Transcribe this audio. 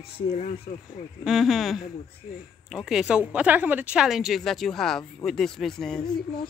Sale and so forth. You know, a good sale. Okay, so what are some of the challenges that you have with this business? No.